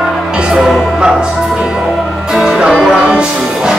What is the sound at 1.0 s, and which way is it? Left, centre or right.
Music, centre.